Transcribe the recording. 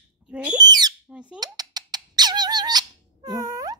You ready? You want to sing?